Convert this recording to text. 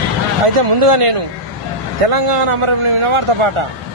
అయితే ముందుగా నేను తెలంగాణ అమరవీరుల వినవార్త పాట.